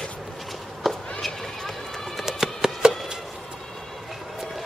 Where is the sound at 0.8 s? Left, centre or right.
Centre.